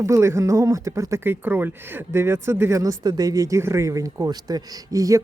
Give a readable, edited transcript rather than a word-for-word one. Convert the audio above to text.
Робили гнома, тепер такий кроль 999 гривень коштує. І є.